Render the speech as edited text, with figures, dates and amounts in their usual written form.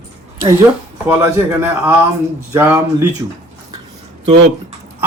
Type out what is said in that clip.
এই যে ফল আছে এখানে, আম, জাম, লিচু। তো।